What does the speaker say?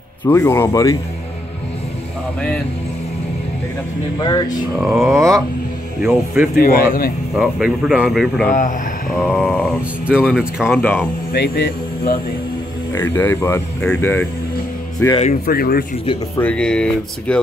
What's really going on, buddy? Oh man, picking up some new merch. Oh, the old 50 watt. Oh, big one for Don, big one for Don. Oh, still in its condom. Vape it, love it. Every day, bud. Every day. So yeah, even friggin' Rooster's getting a friggin' Sigelei.